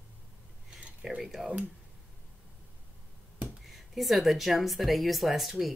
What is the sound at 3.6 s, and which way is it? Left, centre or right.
Speech, centre.